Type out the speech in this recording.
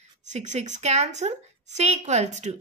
6 6 cancel, c equals to.